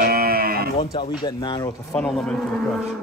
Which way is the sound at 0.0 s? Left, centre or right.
Right.